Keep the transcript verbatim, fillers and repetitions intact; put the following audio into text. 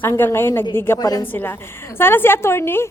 Hanggang ngayon, nagdiga pa rin sila. Sana si attorney.